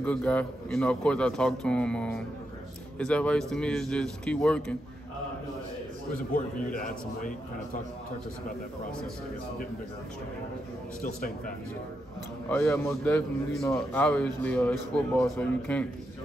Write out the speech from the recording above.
Good guy. You know, of course I talked to him. His advice to me is just keep working. It was important for you to add some weight. Kind of talk to us about that process, I guess, getting bigger and stronger, still staying fast. Oh, yeah, most definitely. You know, obviously it's football, so you can't.